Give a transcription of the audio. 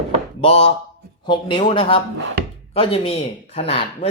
เบาะ6 นิ้วนะครับ ก็จะมีขนาดเมื่อ